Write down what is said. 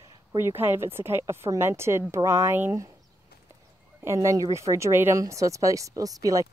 where you kind of, it's a kind of fermented brine, and then you refrigerate them. So it's probably supposed to be like